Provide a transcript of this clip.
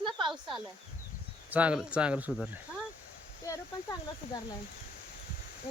पाऊस चालू आहे. चांगलं चांगलं सुधारलं. हा, पेरू पण चांगला सुधारलाय.